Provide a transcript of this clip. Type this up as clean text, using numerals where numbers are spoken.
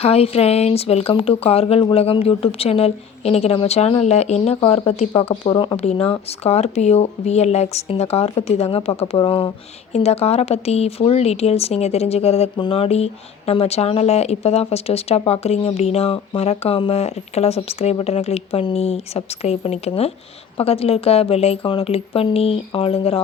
Hi friends, welcome to கார்கள் உலகம் YouTube channel. இன்றைக்கி நம்ம சேனலில் என்ன கார் பற்றி பார்க்க போகிறோம் அப்படின்னா, ஸ்கார்பியோ விஎல்எக்ஸ் இந்த கார் பற்றி தாங்க பார்க்க போகிறோம். இந்த காரை பற்றி ஃபுல் டீட்டெயில்ஸ் நீங்கள் தெரிஞ்சுக்கிறதுக்கு முன்னாடி நம்ம சேனலை இப்போ தான் ஃபஸ்ட்டாக பார்க்குறீங்க அப்படின்னா மறக்காமல் red colour subscribe பட்டனை கிளிக் பண்ணி சப்ஸ்கிரைப் பண்ணிக்கோங்க. பக்கத்தில் இருக்க பெல் ஐக்கானை கிளிக் பண்ணி ஆளுங்கிற.